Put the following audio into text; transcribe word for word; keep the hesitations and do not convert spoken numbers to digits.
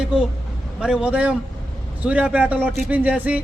మరి ఉదయం సూర్యాపేటలో టిఫిన్ చేసి.